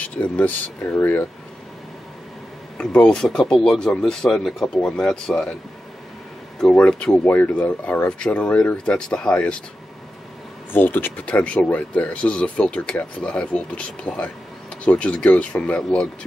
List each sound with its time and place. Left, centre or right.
0.0 s speech: left
2.8 s speech: centre
6.6 s speech: centre
10.7 s speech: left